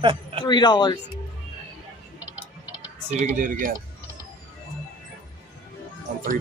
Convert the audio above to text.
$3. See if we can do it again. On 3.